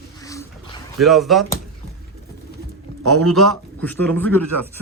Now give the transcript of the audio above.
Birazdan avluda kuşlarımızı göreceğiz.